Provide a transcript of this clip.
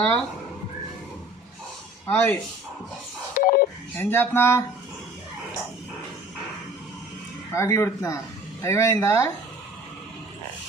Hi, ఏం చేస్తున్నా? వాకిలి ఉడుతున్నా. టైం అయిందా?